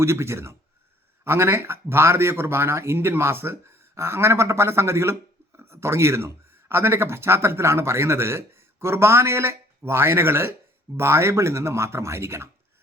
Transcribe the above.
സൂചിപ്പിച്ചിരുന്നു. അങ്ങനെ ഭാരതീയ കുർബാന, Indian mass, അങ്ങനെ പറഞ്ഞ പല സംഗതികളും തുടങ്ങിയിരുന്നു. അതിന്റെയൊക്കെ പശ്ചാത്തലത്തിലാണ് പറയുന്നത് കുർബാനയിലെ വായനകൾ ബൈബിളിൽ നിന്ന് മാത്രമായിരിക്കണം.